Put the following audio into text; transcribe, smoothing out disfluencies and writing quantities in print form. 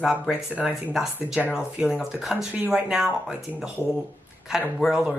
About Brexit, and I think that's the general feeling of the country right now. I think the whole kind of world or